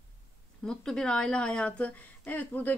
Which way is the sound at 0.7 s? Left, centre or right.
Centre.